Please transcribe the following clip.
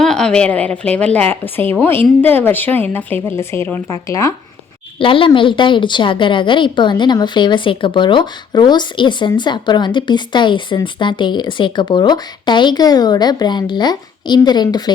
வேறு வேறு ஃப்ளேவரில் செய்வோம். இந்த வருஷம் என்ன ஃப்ளேவரில் செய்கிறோன்னு பார்க்கலாம். நல்லா மெல்ட் ஆகிடுச்சு அகர் அகர். இப்போ வந்து நம்ம ஃப்ளேவர் சேர்க்க போகிறோம். ரோஸ் எசன்ஸ் அப்புறம் வந்து பிஸ்தா எசன்ஸ் தான் சேர்க்க போகிறோம். டைகரோட பிராண்டில் இந்த ரெண்டு.